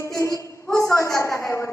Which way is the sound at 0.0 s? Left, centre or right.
Left.